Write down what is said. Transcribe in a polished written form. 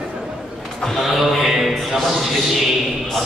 神奈川県座間市出身。